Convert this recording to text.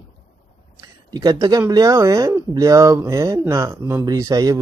Dikatakan beliau, ya, beliau ya, nak memberi saya.